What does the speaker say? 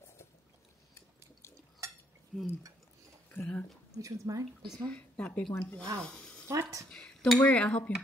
Good, huh? Which one's mine? This one? That big one. Wow. What? Don't worry, I'll help you.